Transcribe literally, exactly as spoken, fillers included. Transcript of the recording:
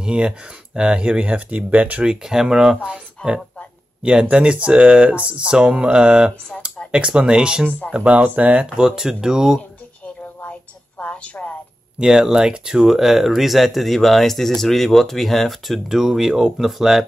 Here, uh, here we have the battery camera. Uh, yeah, and then it's uh, some uh, explanation about that, what to do. Yeah, like to uh, reset the device. This is really what we have to do. We open the flap.